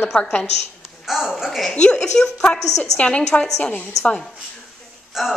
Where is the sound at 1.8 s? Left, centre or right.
Centre.